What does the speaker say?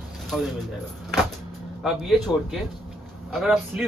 1000 मिल जाएगा। अब ये छोड़ के अगर आप स्लीव